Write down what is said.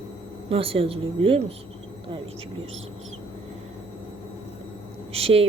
Nasıl yazılıyor biliyor musunuz? Tabii ki biliyorsunuz. Şey.